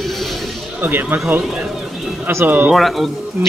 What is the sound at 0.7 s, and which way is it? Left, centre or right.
Speech, right.